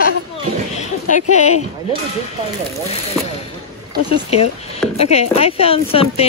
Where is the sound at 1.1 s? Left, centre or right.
Left.